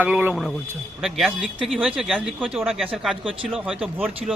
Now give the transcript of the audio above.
লাগলো বলে মনে করছেন? ওটা গ্যাস লিক থেকেই হয়েছে, গ্যাস লিক হয়েছে, ওরা গ্যাসের কাজ করছিল, হয়তো ভোর ছিল।